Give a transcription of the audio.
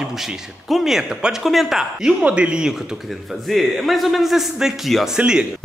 Bochecha? Comenta, pode comentar. E o modelinho que eu tô querendo fazer é mais ou menos esse daqui, ó, se liga.